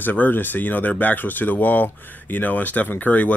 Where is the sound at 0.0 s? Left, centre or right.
Left.